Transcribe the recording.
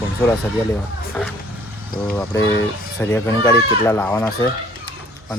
પંસોલા સરિયા લેવા. તો આપણે સરિયા ગણી કાઢીએ કેટલા લાવવાના છે. અને.